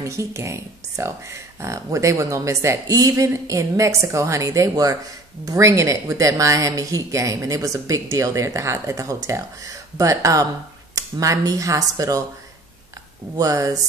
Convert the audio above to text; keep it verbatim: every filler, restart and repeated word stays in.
Heat game. So uh, they weren't gonna miss that. Even in Mexico, honey, they were bringing it with that Miami Heat game, and it was a big deal there at the at the hotel. But um, Miami Hospital was.